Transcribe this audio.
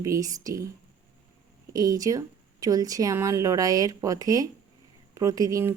বৃষ্টি। এই যে চলছে আমার লড়াইয়ের পথে প্রতিদিন।